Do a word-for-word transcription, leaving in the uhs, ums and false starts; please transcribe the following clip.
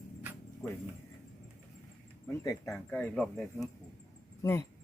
กล้วยนี่ มันแตกต่างกับไอ้รอบแรกที่มันปลูก นี่